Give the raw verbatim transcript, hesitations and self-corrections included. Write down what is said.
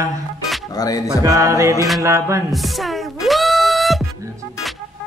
Naka-ready sa Pagka ready ng laban. Say what?